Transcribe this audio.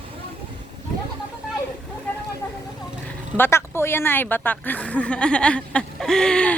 Batak po yan ay, batak.